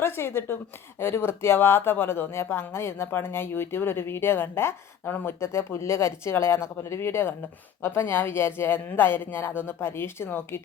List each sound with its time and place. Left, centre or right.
0.0 s a man's voice: left